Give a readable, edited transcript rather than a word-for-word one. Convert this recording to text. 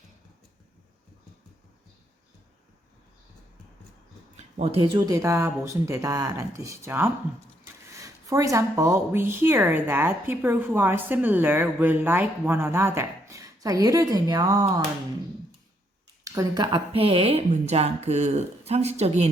뭐 대조되다, 모순되다 라는 뜻이죠. For example, we hear that people who are similar will like one another. 자, 예를 들면, 그러니까 앞에 문장 그 상식적인.